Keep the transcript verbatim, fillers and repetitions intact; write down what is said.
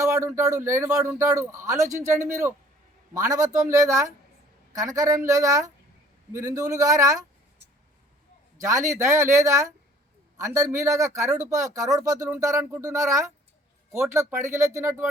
వాడు ఉంటాడు, లేనివాడు ఉంటాడు. ఆలోచించండి మీరు. మానవత్వం లేదా? కనకరం లేదా? మీరు హిందువులు గారా? జాలి దయ లేదా? అందరు మీలాగా కరోడు కరోడ్పతులు ఉంటారనుకుంటున్నారా? కోట్లకు పడిగలెత్తినటువంటి.